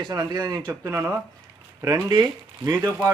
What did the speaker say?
అందుకనే నేను చెప్తున్నాను, రండి మీతో పాటు.